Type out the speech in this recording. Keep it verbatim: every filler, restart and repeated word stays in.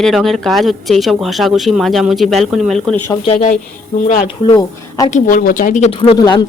রঙের কাজ হচ্ছে, এইসব ঘষাঘষি, মাজামুজি, ব্যালকনি ম্যালকনি সব জায়গায় নোংরা ধুলো, আর কি বলবো, চারিদিকে ধুলো ধুলো। আমি।